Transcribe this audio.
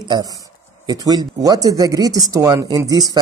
F. It will, what is the greatest one in these